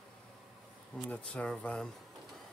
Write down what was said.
And that's our van.